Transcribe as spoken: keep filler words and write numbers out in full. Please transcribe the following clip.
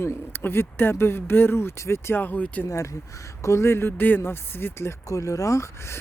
Від тебе беруть, витягують енергію. Коли людина в світлих кольорах,